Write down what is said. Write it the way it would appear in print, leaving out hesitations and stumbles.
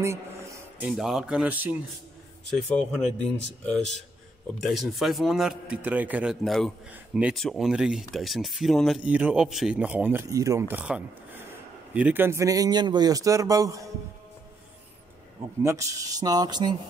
Nie. En daar kan ons sien sy volgende diens is op 1500. Die trekker het nou net so onder die 1400 ure op, so jy het nog 100 ure om te gaan. Hierdie kant van die enjin by jou turbo ook niks snaaks nie.